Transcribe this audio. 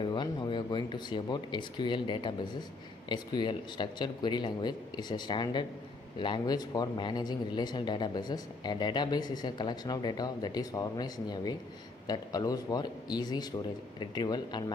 Everyone, now we are going to see about SQL databases. SQL, Structured Query Language, is a standard language for managing relational databases. A database is a collection of data that is organized in a way that allows for easy storage, retrieval and